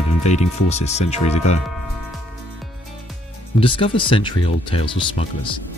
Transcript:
of invading forces centuries ago. And discover century-old tales of smugglers.